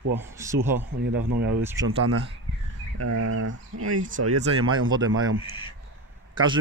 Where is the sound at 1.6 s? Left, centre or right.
Centre.